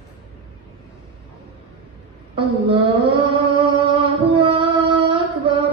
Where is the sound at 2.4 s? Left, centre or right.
Centre.